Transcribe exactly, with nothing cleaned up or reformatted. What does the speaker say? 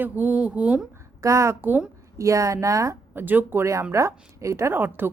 হু হুম, কা কুম, ইয়া না যোগ করে আমরা এটার অর্থ।